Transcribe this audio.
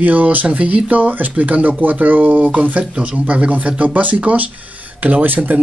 Vídeo sencillito explicando cuatro conceptos, un par de conceptos básicos que lo vais a entender.